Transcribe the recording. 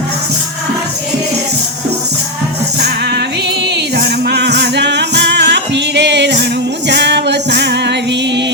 સાવી, રણમાં રામા પીરે રણુજા વસાવી.